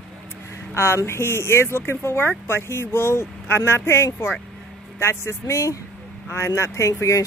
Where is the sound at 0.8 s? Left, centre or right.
Left.